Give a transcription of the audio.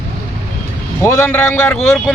కోదండరామ్ గారు కోరుకున్న.